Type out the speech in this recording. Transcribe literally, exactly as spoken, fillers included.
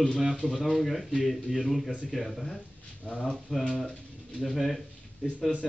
मैं आपको बताऊंगा कि ये रोल कैसे किया जाता है। आप जो है इस तरह से।